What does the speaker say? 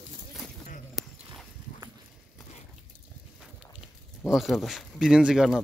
Bax qardaş, birinci qarnadır.